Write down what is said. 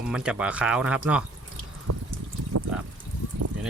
มันจะบ่คาวนะครับเนาะ ครับ